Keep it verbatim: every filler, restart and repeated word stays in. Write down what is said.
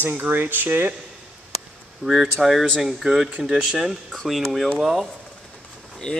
In great shape. Rear tires in good condition, clean wheel well.